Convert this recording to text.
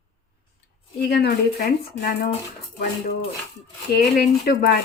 ಈಗ ನೋಡಿ ಫ್ರೆಂಡ್ಸ್, ನಾನು ಒಂದು 7-8 ಬಾರಿ.